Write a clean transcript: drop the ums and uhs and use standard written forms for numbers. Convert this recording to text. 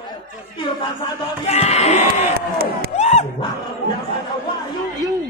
Irfan Santoni. Luar biasa Wahyu.